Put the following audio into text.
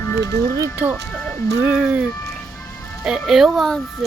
뭐 놀이터 물 에어바운스.